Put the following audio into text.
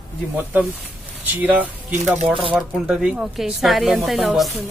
ఇది మొత్తం చీర కింద బార్డర్ వర్క్ ఉంటది. ఓకే, శారీ అంతా ఇలా వస్తుంది.